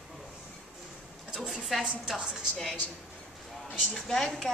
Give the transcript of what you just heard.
Uit ongeveer 1580 is deze. Als je dichtbij bekijkt.